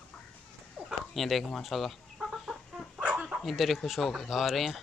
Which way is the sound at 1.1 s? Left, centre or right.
Centre.